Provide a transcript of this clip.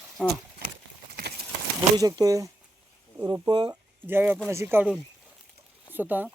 हां, बघू शकतोय रोपं ज्यावेळी आपण अशी काढून स्वतः.